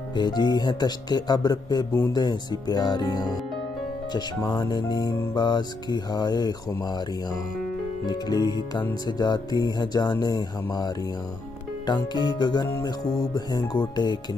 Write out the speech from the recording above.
भेजी हैं तश्ते अब्र पे बूंदें सी प्यारियाँ, चश्मान नीम बाज की हाय खुमारियाँ। निकली ही तन से जाती हैं जाने हमारियाँ, टांकी गगन में खूब हैं गोटे।